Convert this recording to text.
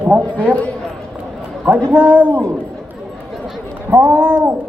60 ขอเชิญ ทอง